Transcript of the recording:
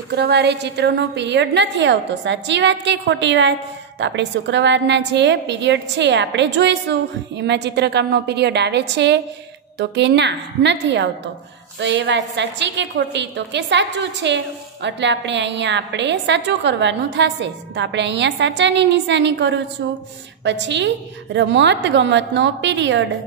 શુક્રવારે ચિત્રનો પીરિયડ નથી આવતો. સાચી વાત કે ખોટી વાત? તો આપણે શુક્રવારના જે પીરિયડ છે એ આપણે જોઈશું, એમાં ચિત્રકામનો પીરિયડ આવે છે? તો કે ના, નથી આવતો. તો એ વાત સાચી કે ખોટી? તો કે સાચું છે. એટલે આપણે અહીંયા સાચું કરવાનું થશે. તો આપણે અહીંયા સાચાની નિશાની કરું છું. પછી રમત ગમતનો પીરિયડ.